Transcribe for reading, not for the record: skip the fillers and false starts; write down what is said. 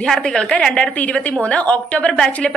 വിദ്യാർത്ഥികൾക്ക് 2023 ഒക്ടോബർ ബാച്ചിലെ.